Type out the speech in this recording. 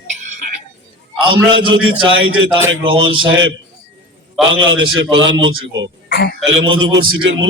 আমরা যদি চাই যে তারেক রহমান সাহেব বাংলাদেশের প্রধানমন্ত্রী হোক, তাহলে মধুপুর সিটের মূল।